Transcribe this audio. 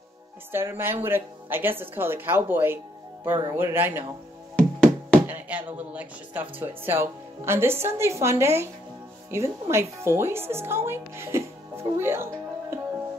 I started mine with a, I guess it's called a cowboy burger. What did I know? And I add a little extra stuff to it. So on this Sunday Fun Day, even though my voice is going, for real.